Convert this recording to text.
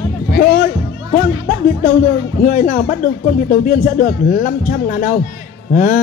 Rồi, con bắt vịt đầu rồi, người nào bắt được con vịt đầu tiên sẽ được 500.000 đồng.